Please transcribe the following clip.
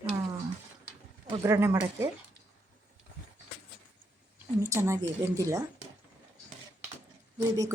ಒಗ್ಗರಣೆ ಮಾಡೋಕ್ಕೆ. ಇನ್ನೂ ಚೆನ್ನಾಗಿ ಬೆಂದಿಲ್ಲ, ಹುರಿಬೇಕು.